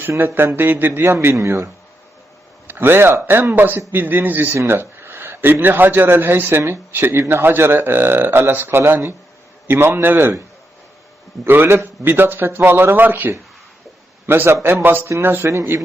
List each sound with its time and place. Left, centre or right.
0.3 s speech: right
1.4 s speech: right
2.6 s a man's voice: right
4.5 s a man's voice: right
11.4 s speech: right
15.7 s a man's voice: right